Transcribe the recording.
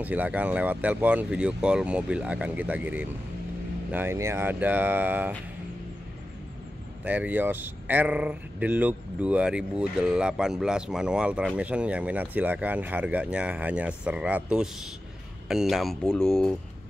Silakan lewat telepon, video call, mobil akan kita kirim. Nah, ini ada Terios R Deluxe 2018 manual transmission, yang minat silakan, harganya hanya 160.